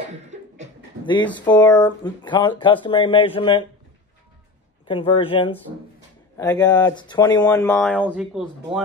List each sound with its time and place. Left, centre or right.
0.0 s beatboxing: right
1.0 s speech: centre
4.8 s speech: centre